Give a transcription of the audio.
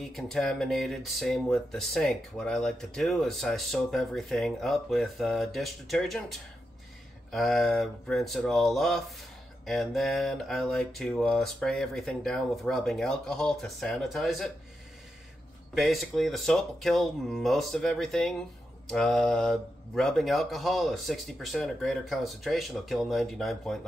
Decontaminated, same with the sink. What I like to do is I soap everything up with dish detergent, rinse it all off, and then I like to spray everything down with rubbing alcohol to sanitize it. Basically, the soap will kill most of everything. Rubbing alcohol, a 60% or greater concentration, will kill 99.9.